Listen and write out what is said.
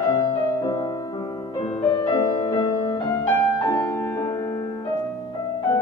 (no speech)